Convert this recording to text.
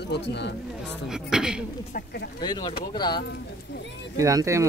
పోతుందా? ఇదంతా ఏమో.